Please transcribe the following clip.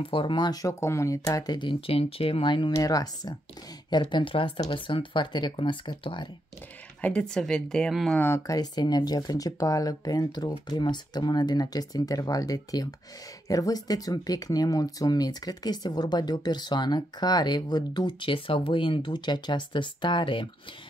Forma și o comunitate din ce în ce mai numeroasă. Iar pentru asta vă sunt foarte recunoscătoare. Haideți să vedem care este energia principală pentru prima săptămână din acest interval de timp. Iar voi sunteți un pic nemulțumiți. Cred că este vorba de o persoană care vă duce sau vă induce această stare.